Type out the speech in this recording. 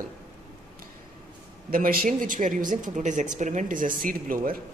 The machine which we are using for today's experiment is a seed blower.